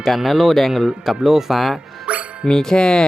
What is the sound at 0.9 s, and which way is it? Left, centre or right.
Speech, centre.